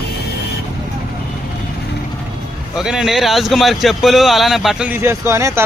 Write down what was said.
ఓకేనండి, రాజ్ కుమార్ చెప్పులు అలానే బట్టలు తీసేసుకొని.